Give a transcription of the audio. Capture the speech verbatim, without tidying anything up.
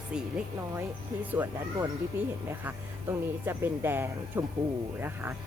สีเล็กน้อยที่ส่วนด้านบนพี่ๆเห็นไหมคะ ตรงนี้จะเป็นแดงชมพูนะคะ